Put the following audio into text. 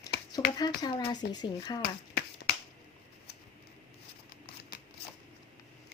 สุขภาพชาวราศีสิงห์ค่ะ